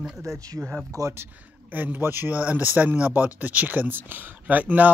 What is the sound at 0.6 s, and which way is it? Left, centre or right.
Speech, centre.